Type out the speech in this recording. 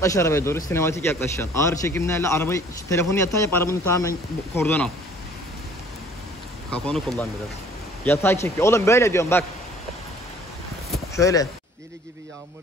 Yaklaş arabaya doğru, sinematik yaklaşacaksın. Ağır çekimlerle arabayı, telefonu yatay yap, arabanı tamamen kordon al. Kafanı kullan biraz. Yatay çekiyor. Oğlum böyle diyorum bak. Şöyle. Deli gibi yağmur.